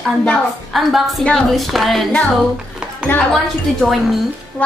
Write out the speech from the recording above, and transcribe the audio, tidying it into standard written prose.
Unboxing English challenge. No. So I want you to join me.